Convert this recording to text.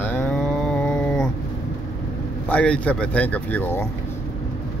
Oh, 5/8 of a tank of fuel.